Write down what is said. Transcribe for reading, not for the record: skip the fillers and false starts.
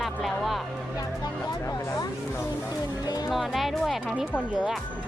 ลับแล้วอ่ะ หลับกันแล้วเหรอตื่นตื่นเร็ว นอนได้ด้วยทั้งที่คนเยอะอ่ะ